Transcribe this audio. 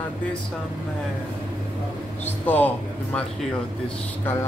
Συναντήσαμε στο Δημαρχείο της.